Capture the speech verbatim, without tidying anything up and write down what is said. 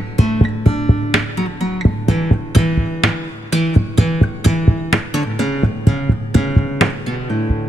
(no speech)